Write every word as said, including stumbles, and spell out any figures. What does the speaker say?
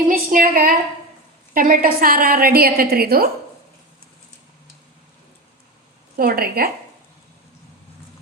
ನಿಮಿಷನ್ಯಾಗ tomato ಸಾರ ready ಆಕತ್ರಿ ಇದು. ನೋಡ್ರಿ ಈಗ.